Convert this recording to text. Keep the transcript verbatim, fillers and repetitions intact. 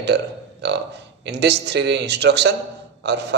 Uh, in this three instruction, our.